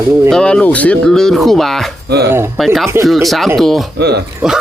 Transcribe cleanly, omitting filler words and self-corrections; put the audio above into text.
แต่ว่าลูกศิษย์ลื่นคู่บา เออ ไปกลับถือสามตัว เออ